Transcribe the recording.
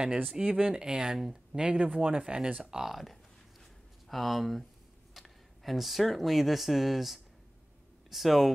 N is even and -1 if n is odd. And certainly this is, so.